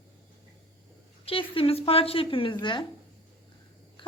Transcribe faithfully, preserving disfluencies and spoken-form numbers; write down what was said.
Kestiğimiz parça ipimizi